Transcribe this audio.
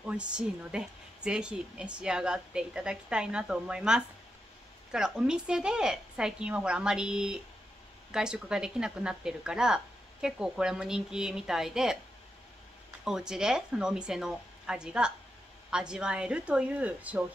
美味しいので、ぜひ召し上がっていただきたいなと思います。だからお店で最近はほらあまり外食ができなくなってるから、結構これも人気みたいで、お家でそのお店の味が味わえるという商品。